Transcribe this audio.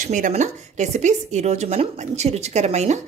Lakshmi Ramana recipes. ఈరోజు మనం మంచి రుచికరమైన